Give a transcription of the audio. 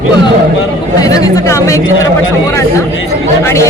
खूप मेहनतीचं काम आहे एक चित्रपट समोर आणणं आणि.